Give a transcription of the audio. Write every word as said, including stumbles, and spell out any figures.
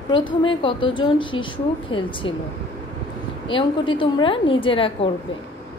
প্রথমে কতজন শিশু খেলছিল? এই অঙ্কটি তোমরা নিজেরা করবে।